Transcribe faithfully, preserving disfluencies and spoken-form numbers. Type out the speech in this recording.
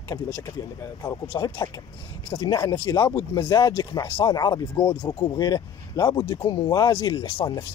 فيه، لا شك فيه انك كركوب صحيح تتحكم، بس قصدي الناحية النفسية لابد مزاجك مع حصان عربي في جود في ركوب غيره لابد يكون موازي للحصان نفسه.